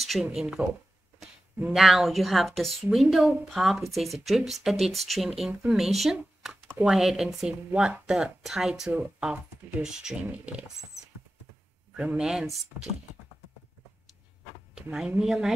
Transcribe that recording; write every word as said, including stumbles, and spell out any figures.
Stream info. Now you have this window pop. It says Dripps edit stream information. Go ahead and say what the title of your stream is. Romance game. Don't mind me, I like.